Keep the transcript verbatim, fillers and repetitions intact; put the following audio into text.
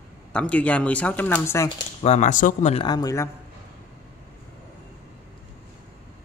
Tổng chiều dài mười sáu chấm năm xăng ti mét và mã số của mình là A mười lăm.